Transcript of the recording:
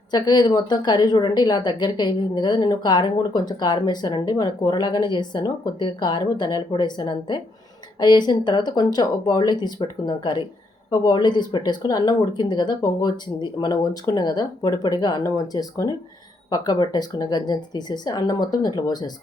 చక్కగా ఇది మొత్తం కర్రీ చూడండి ఇలా దగ్గరికి అయిపోయింది కదా. నేను కారం కూడా కొంచెం కారం వేసానండి, మన కూరలాగానే చేస్తాను. కొద్దిగా కారం ధనియాల పొడి వేసాను అంతే. అది వేసిన తర్వాత కొంచెం ఒక బౌల్లో తీసి పెట్టుకుందాం కర్రీ. ఒక బౌల్లో తీసి పెట్టేసుకుని అన్నం ఉడికింది కదా, పొంగు వచ్చింది, మనం వంచుకున్నాం కదా పొడి పొడిగా అన్నం వంచేసుకొని పక్క పెట్టేసుకున్న గంజంతా తీసేసి అన్నం మొత్తం దీంట్లో పోసేసుకుందాం.